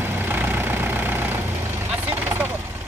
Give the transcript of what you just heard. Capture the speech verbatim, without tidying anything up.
ఆ సీటు తీసుకోపో.